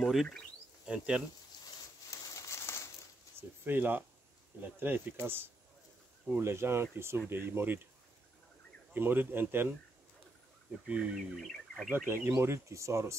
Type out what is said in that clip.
Hémorroïde interne, ce feuille-là, il est très efficace pour les gens qui souffrent des hémorroïdes. Hémorroïdes internes, et puis avec un hémorroïde qui sort aussi.